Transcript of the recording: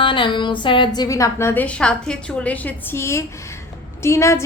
আমি মুসাররাত জেবিন আপনাদের সাথে চলে এসেছি টিনা।